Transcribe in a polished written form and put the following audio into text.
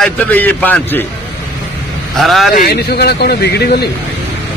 ଆଇଥିଲେ ଇଏ 5 ହାରାହାରି। ଆଇନ ଶୃଙ୍ଖଳା କଣ ବିଗିଡ଼ି ଗଲି?